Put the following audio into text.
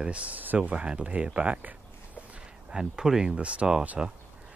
This silver handle here back and pulling the starter.